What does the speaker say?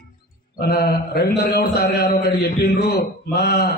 మన రవీందర్ గౌడ్ సార్ గారు ఒకటి చెప్పిండ్రు, మా.